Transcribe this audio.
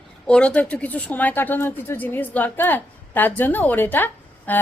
ওরও তো একটু কিছু সময় কাটানোর কিছু জিনিস দরকার, তার জন্য ওর এটা।